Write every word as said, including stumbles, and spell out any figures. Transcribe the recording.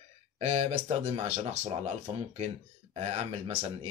آه بستخدم عشان احصل على الفا ممكن آه اعمل مثلا.